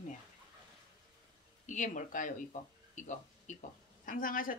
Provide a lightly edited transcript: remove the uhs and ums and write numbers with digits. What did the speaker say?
이게 뭘까요? 이거 상상하셨?